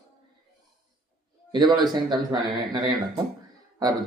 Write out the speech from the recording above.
இதே போல் விஷயங்கள் தமிழ் நிறைய நடக்கும். அதை பற்றி.